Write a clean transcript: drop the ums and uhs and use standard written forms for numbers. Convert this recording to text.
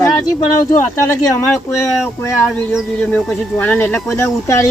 સાચી બનાવું છું. અત્યારે લગી અમારે કોઈ આ વિડીયો મેં એવું કશું જોવાના નહીં, એટલે કોઈ દાડો ઉતારી.